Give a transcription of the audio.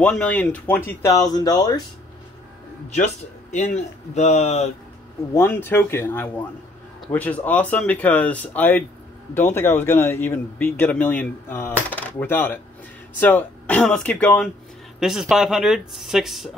$1,020,000 just in the one token I won, which is awesome because I don't think I was going to even get a million without it. So let's keep going. This is 500, 600.